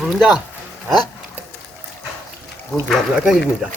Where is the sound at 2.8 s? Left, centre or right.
Centre.